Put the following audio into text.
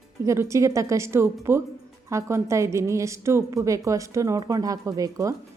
ಈಗ ರುಚಿಗೆ ತಕ್ಕಷ್ಟು ಉಪ್ಪು ಹಾಕ್ಕೊತಾ ಇದ್ದೀನಿ. ಎಷ್ಟು ಉಪ್ಪು ಬೇಕೋ ಅಷ್ಟು ನೋಡ್ಕೊಂಡು ಹಾಕೋಬೇಕು.